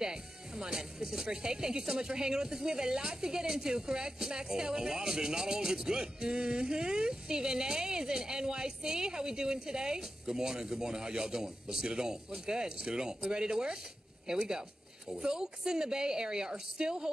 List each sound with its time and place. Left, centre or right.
0.0 s speech: centre